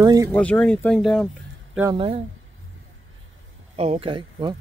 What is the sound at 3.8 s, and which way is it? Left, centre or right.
Speech, right.